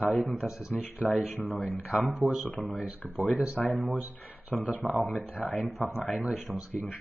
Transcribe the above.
Zeigen, dass es nicht gleich einen neuen Campus oder neues Gebäude sein muss, sondern dass man auch mit einfachen Einrichtungsgegenständen.